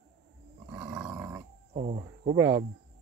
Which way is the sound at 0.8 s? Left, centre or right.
Centre.